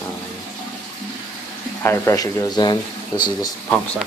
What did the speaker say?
Higher pressure goes in. This is the pump suck.